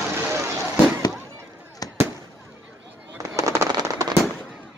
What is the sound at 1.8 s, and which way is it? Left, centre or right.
Fireworks, left.